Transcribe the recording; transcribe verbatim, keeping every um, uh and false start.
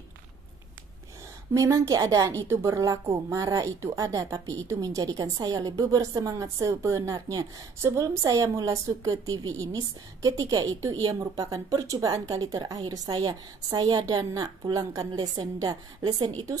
Memang keadaan itu berlaku, marah itu ada, tapi itu menjadikan saya lebih bersemangat sebenarnya. Sebelum saya mula suka T V ini, ketika itu ia merupakan percubaan kali terakhir saya. Saya dan nak pulangkan lesen dah. Lesen itu.